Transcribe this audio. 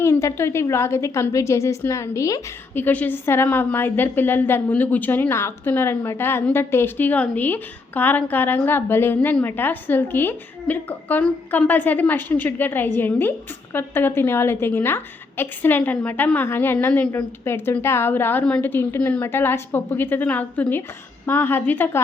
ఇంతటితో అయితే ఈ వ్లాగ్ అయితే కంప్లీట్ చేసేస్తున్నా అండి. ఇక్కడ చూసేస్తారా, మా ఇద్దరు పిల్లలు దాని ముందు కూర్చొని నాకుతున్నారనమాట. అంత టేస్టీగా ఉంది, కారం కారంగా భలే ఉందనమాట అసలుకి. మీరు compulsory must and షుడ్గా try చేయండి. కొత్తగా తినేవాళ్ళు అయితే గిన ఎక్సలెంట్ అనమాట. మా హనీ అన్నం పెడుతుంటే ఆవురు ఆవురమంటూ తింటుందనమాట. లాస్ట్ పప్పు గీత నాకుతుంది. మా హద్విత.